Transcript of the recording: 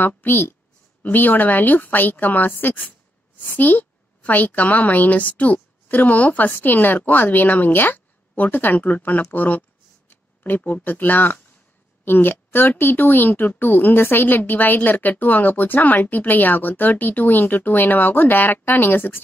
P, பியோட value 5, 6, C 5, -2. திரும்பவும் first என்ன இருக்கோ அதுவே நம்ம இங்கே போட்டு கன்க்ளூட் பண்ண போகிறோம். இப்படி போட்டுக்கலாம். இங்கே 32 இன்டூ 2, இந்த சைடில் டிவைடில் இருக்க 2 அங்கே போச்சுன்னா மல்டிப்ளை ஆகும். 32 இன்டூ 2 என்னவாகும்? டைரெக்டாக நீங்கள் 60.